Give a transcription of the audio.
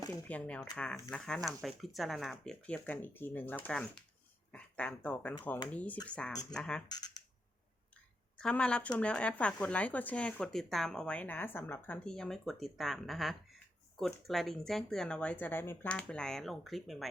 เป็นเพียงแนวทางนะคะนำไปพิจารณาเปรียบเทียบกันอีกทีหนึ่งแล้วกัน ตามต่อกันของวันที่ 23 นะคะ เข้ามารับชมแล้วแอดฝากกดไลค์กดแชร์กดติดตามเอาไว้นะสำหรับท่านที่ยังไม่กดติดตามนะคะ กดกระดิ่งแจ้งเตือนเอาไว้จะได้ไม่พลาดเวลาแอดลงคลิปใหม่ๆ